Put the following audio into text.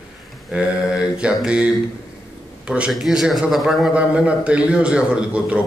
Γιατί προσεγγίζει αυτά τα πράγματα με ένα τελείως διαφορετικό τρόπο.